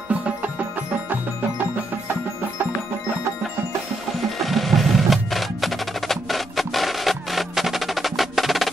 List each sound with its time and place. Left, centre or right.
0.1 s music: right
4.4 s music: centre